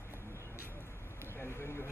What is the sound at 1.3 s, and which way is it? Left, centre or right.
Speech, left.